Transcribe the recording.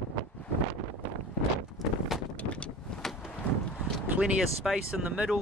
Plenty of space in the middle.